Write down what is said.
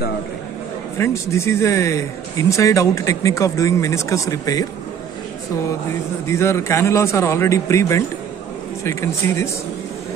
The artery. Friends, this is a inside out technique of doing meniscus repair. So these are cannulas are already pre-bent. So you can see this.